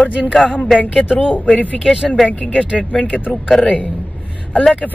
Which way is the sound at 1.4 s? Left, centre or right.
Left.